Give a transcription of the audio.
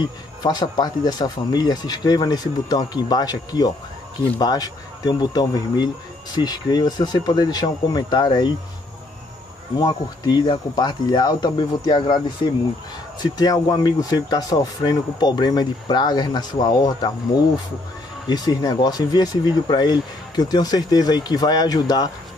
Faça parte dessa família, se inscreva nesse botão aqui embaixo, aqui ó, aqui embaixo tem um botão vermelho, se inscreva. Se você puder deixar um comentário aí, uma curtida, compartilhar, eu também vou te agradecer muito. Se tem algum amigo seu que está sofrendo com problema de pragas na sua horta, mofo, esses negócios, envie esse vídeo para ele, que eu tenho certeza aí que vai ajudar.